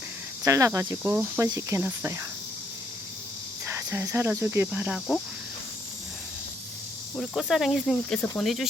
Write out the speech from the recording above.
잘라가지고 번식해놨어요. 자, 잘 살아주길 바라고, 우리 꽃사랑 혜수님께서 보내주신.